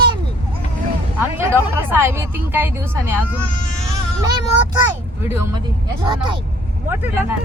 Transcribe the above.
आमचे डॉक्टर साहेब येतील काही दिवसांनी अजून व्हिडिओ मध्ये. येशाल ना? येणार.